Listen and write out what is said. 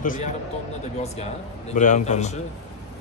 1,5 tonna deb yozgan. 1,5 tonna.